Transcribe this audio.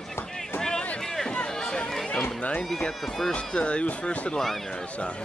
Number 90 got the first, he was first in line there, I saw.